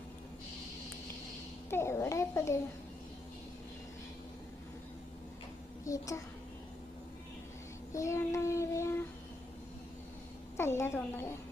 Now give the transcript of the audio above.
ഇപ്പൊ എവിടെ ഇപ്പത്? ഇതാ ഈ രണ്ടും ഇതല്ല തോന്നുന്നത്.